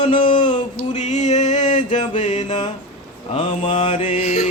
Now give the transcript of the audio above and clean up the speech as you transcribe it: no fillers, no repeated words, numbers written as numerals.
ফুরিয়ে যাবে না আমারে।